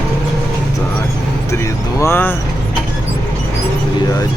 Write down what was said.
Так, 3-2. 3-1.